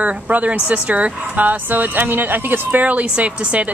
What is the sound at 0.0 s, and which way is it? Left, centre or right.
Speech, right.